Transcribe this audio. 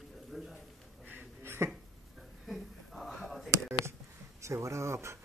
Say what up.